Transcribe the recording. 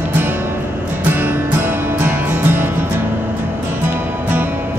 (no speech)